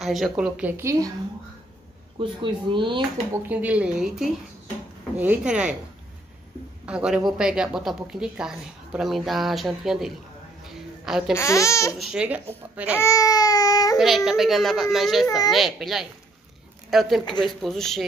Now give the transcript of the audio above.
Aí já coloquei aqui cuscuzinho com um pouquinho de leite. Eita, Gael. Agora eu vou pegar, botar um pouquinho de carne pra mim dar a jantinha dele. Aí o tempo que meu esposo chega... Opa, peraí. Peraí, que tá pegando na injeção, né? Peraí. É o tempo que meu esposo chega.